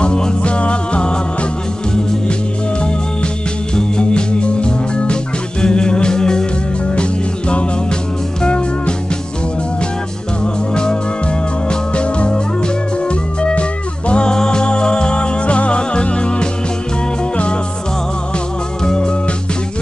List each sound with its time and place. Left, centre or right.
0.0 s music: left
3.7 s music: left
10.4 s music: left
18.9 s music: left